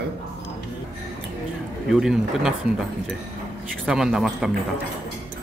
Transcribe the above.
요리는 끝났습니다. 이제 식사만 남았답니다.